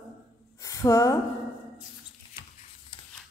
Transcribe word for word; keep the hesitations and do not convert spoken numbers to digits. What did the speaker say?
F.